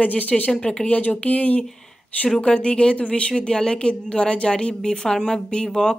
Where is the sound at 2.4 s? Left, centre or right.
Left.